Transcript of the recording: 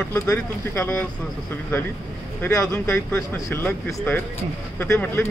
म्हटलं जरी तुमची कालवा समिती झाली तरी अजून काही प्रश्न शिल्लक दिसत आहेत, तर ते म्हटले.